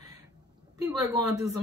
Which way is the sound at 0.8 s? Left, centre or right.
Centre.